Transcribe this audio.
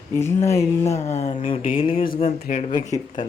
ಇಲ್ಲ ಇಲ್ಲ, ನೀವು ಡೈಲಿ ಯೂಸ್ಗಂತ ಹೇಳಬೇಕಿತ್ತಲ್ಲ.